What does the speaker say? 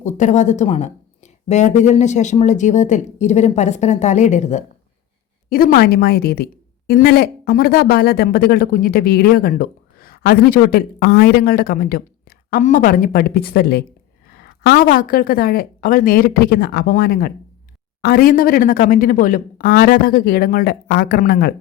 ഉത്തരവാദിത്വമാണ്. വേർപിരിയലിന് ശേഷമുള്ള ജീവിതത്തിൽ ഇരുവരും പരസ്പരം തലയിടരുത്. ഇത് മാന്യമായ രീതി. ഇന്നലെ അമൃത ബാല ദമ്പതികളുടെ കുഞ്ഞിന്റെ വീഡിയോ കണ്ടു. അതിനു ചുവട്ടിൽ ആയിരങ്ങളുടെ കമൻറ്റും. അമ്മ പറഞ്ഞ് പഠിപ്പിച്ചതല്ലേ. ആ വാക്കുകൾക്ക് താഴെ അവൾ നേരിട്ടിരിക്കുന്ന അപമാനങ്ങൾ. അറിയുന്നവരിടുന്ന കമൻറ്റിന് പോലും ആരാധക കീടങ്ങളുടെ ആക്രമണങ്ങൾ.